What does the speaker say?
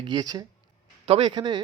গিয়েছে। তবে এখানে।